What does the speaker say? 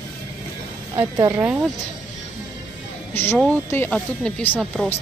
Это red, желтый, а тут написано просто.